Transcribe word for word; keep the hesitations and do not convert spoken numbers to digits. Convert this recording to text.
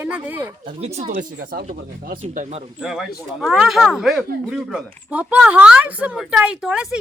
என்னது? அது விக்ஸ் துளசிக்கா, சாப்பிட்டு பாருங்க, காசு மிட்டாய் மாதிரி இருக்கும். ஆஹா. உரி விட்டுறாத. பாப்பா, ஹால்ஸ் மிட்டாய் துளசி.